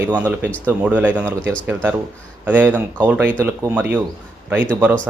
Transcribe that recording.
500 పెంచుతూ 3,500కు తీసుకెళ్తారు. అదేవిధంగా కౌలు రైతులకు మరియు రైతు భరోసా.